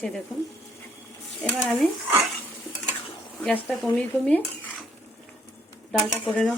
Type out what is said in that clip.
দেখুন, এবার আমি গ্যাসটা কমিয়ে কমিয়ে ডালটা করে নেব।